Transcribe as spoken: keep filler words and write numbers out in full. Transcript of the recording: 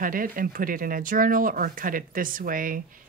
Cut it and put it in a journal or cut it this way.